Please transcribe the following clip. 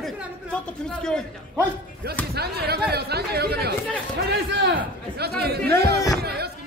ちょっと組み付き多い。はい。よし、36秒、36秒。